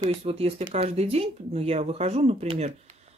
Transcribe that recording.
То есть вот если каждый день, ну, я выхожу, например,